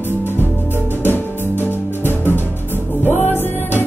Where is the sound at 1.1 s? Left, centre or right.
Left.